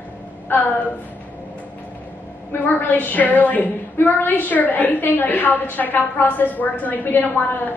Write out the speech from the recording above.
We weren't really sure, like we weren't really sure of anything, like how the checkout process worked, and like we didn't want to.